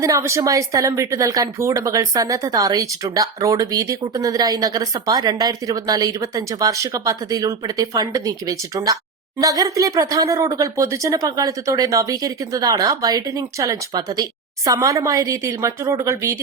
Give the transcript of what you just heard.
ഇതിനാവശ്യമായ സ്ഥലം വിട്ടു നൽകാൻ ഭൂവുടമകൾ സന്നദ്ധത അറിയിച്ചിട്ടുണ്ട്. റോഡ് വീതി കൂട്ടുന്നതിനായി നഗരസഭ 2024-25 വാർഷിക പദ്ധതിയിൽ ഉൾപ്പെടുത്തി ഫണ്ട് നീക്കിവച്ചിട്ടുണ്ട്. നഗരത്തിലെ പ്രധാന റോഡുകൾ പൊതുജന പങ്കാളിത്തത്തോടെ നവീകരിക്കുന്നതാണ് വൈഡനിംഗ് ചലഞ്ച് പദ്ധതി. സമാനമായ രീതിയിൽ മറ്റു റോഡുകൾ വീതി